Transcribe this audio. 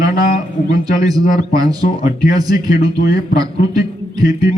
જિલ્લાના 39,588 ખેડૂતોએ પ્રાકૃતિક ખેતીને.